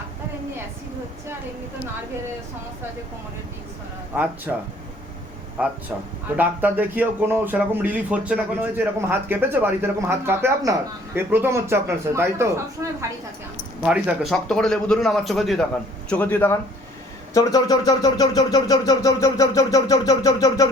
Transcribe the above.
Doctor এমনি acid হচ্ছে, আর এমনি তো নার্ভের সমস্যা আছে, কোমরের ডিস্ক সরা আছে। আচ্ছা আচ্ছা, তো ডাক্তার দেখিয়েও কোনো সেরকম রিলিফ হচ্ছে না? কোনো হয়েছে এরকম হাত কেঁপেছে বাড়িতে, এরকম হাত কাঁপে আপনার? এ প্রথম হচ্ছে আপনার স্যার, তাই তো? সবসময় ভারী থাকে আমার। ভারী থাকে। শক্ত করে লেবু ধরুন, আমার চোখে দিয়ে তাকান, চোখে দিয়ে তাকান। চলো চলো চলো চলো চলো চলো চলো চলো চলো চলো চলো চলো চলো চলো চলো চলো চলো চলো চলো।